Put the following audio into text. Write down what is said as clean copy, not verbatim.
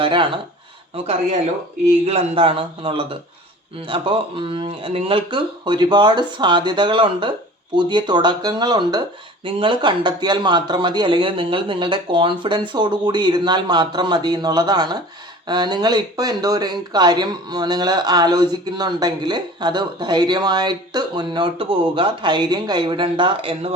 ാണ്. നമുക്കറിയാലോ ഈഗിൾ എന്താണ് എന്നുള്ളത്. അപ്പോൾ നിങ്ങൾക്ക് ഒരുപാട് സാധ്യതകളുണ്ട്, പുതിയ തുടക്കങ്ങളുണ്ട്. നിങ്ങൾ കണ്ടെത്തിയാൽ മാത്രം മതി, അല്ലെങ്കിൽ നിങ്ങൾ നിങ്ങളുടെ കോൺഫിഡൻസോടുകൂടി ഇരുന്നാൽ മാത്രം മതി എന്നുള്ളതാണ്. നിങ്ങളിപ്പോൾ എന്തോ ഒരു കാര്യം നിങ്ങൾ ആലോചിക്കുന്നുണ്ടെങ്കിൽ അത് ധൈര്യമായിട്ട് മുന്നോട്ട് പോവുക, ധൈര്യം കൈവിടണ്ട എന്ന്.